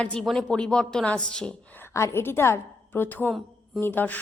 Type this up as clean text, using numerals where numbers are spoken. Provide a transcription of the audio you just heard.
জীবনে পরিবর্তন আসছে, আর এটি তার প্রথম নিদর্শন।